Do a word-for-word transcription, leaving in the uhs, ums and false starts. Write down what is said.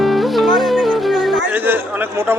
এই যে অনেক মোটা।